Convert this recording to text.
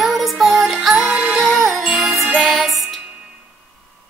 Notice board under this vest.